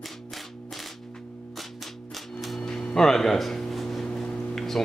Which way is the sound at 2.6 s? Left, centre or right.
Centre.